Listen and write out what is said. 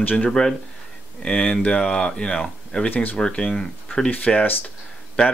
Gingerbread, and you know, everything's working pretty fast.